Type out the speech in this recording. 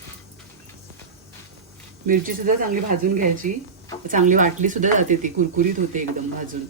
मिरची सुद्धा चांगली भाजून घ्यायची, चांगली वाटली सुद्धा जाते, ती कुरकुरीत होते एकदम भाजून.